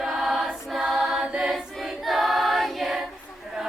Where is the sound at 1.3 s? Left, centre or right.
Centre.